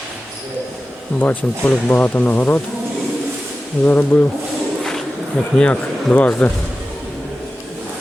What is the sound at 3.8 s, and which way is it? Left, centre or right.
Speech, left.